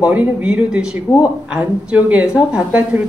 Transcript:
머리는 위로 드시고 안쪽에서 바깥으로.